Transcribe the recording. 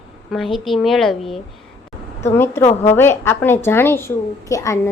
માહિતી મેળવીએ. તો મિત્રો, હવે આપણે જાણીશું કે આ